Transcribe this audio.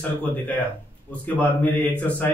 Sir को दिखाया। उसके बाद मेरी एक्सरसाइज।